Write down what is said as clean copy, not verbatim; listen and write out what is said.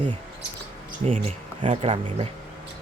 นี่ 5 กรัมเห็นไหม